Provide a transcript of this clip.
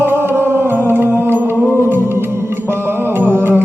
बावरा.